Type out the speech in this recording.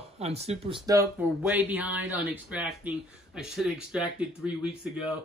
I'm super stoked. We're way behind on extracting. I should have extracted 3 weeks ago.